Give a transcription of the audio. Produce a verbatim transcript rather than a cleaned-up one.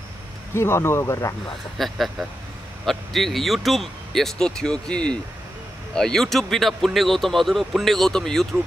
के अनुभव गरिराख्नु भएको छ? युट्युब यस्तो थियो कि युट्युब बिना पुण्य गौतम अधुरो, पुण्य गौतम युट्युब।